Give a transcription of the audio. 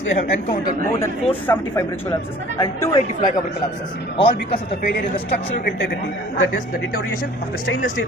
We have encountered more than 475 bridge collapses and 280 flyover collapses, all because of the failure in the structural integrity, that is, the deterioration of the stainless steel.